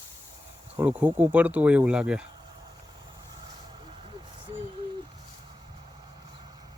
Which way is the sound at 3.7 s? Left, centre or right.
Centre.